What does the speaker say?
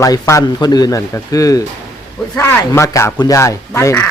ไล่ฟันคนอื่นนั่นก็คือ ผู้ชาย มากราบคุณยาย มากรา